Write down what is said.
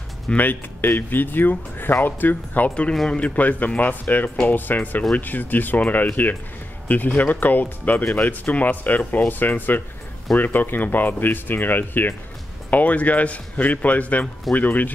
Make a video how to remove and replace the mass airflow sensor, which is this one right here. If you have a code that relates to mass airflow sensor, we're talking about this thing right here. Always guys, replace them with original.